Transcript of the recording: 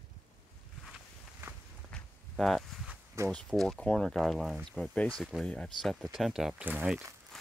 Those four corner guidelines, but basically I've set the tent up tonight.